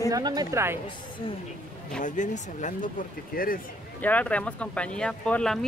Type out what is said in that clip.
No, no me trae. Nomás vienes hablando porque quieres. Y ahora traemos compañía por la